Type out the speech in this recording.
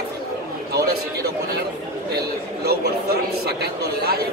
Ahora si quiero poner el lower third sacando el live.